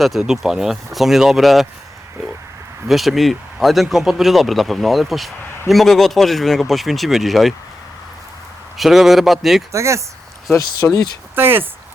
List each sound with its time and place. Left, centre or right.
0.0 s speech: centre
2.8 s speech: centre
8.8 s speech: centre
9.7 s speech: right
10.9 s speech: left
11.3 s speech: right